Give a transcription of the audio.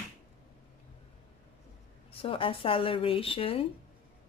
So acceleration.